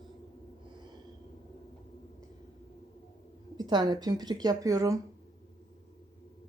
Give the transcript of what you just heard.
Bir tane pimpirikli yapıyorum.